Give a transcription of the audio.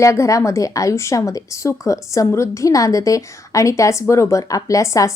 घरामध्ये आयुष्यामध्ये सुख समृद्धी नांदते आणि त्याचबरोबर आपल्या.